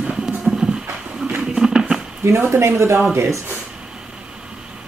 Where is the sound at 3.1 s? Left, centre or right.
Right.